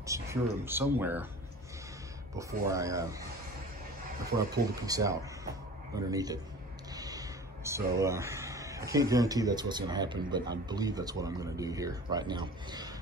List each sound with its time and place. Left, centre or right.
0.0 s speech: centre
2.3 s speech: centre
4.8 s speech: centre